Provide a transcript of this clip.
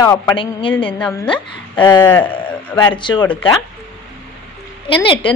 ഓപ്പണിങ്ങിൽ നിന്നൊന്ന് വരച്ചു കൊടുക്കാം. എന്നിട്ട്